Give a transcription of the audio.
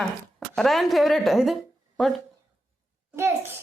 Rayan favourite ಇದು what? This.